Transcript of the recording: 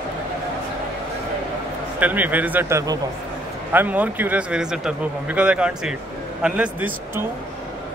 Tell me, where is the turbo pump? I'm more curious where is the turbo pump because I can't see it. Unless these two.